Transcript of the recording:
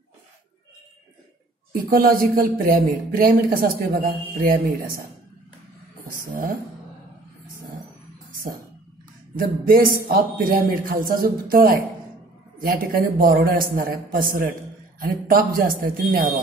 Ecological pyramid. Pyramid कसा असतोय बघा, पिरॅमिड असा असं असं असं. The base of pyramid, खालचा जो तळ आहे या ठिकाणी ब्रॉडर असणार आहे, पसरट, आणि टॉप जे असतं ते नॅरो.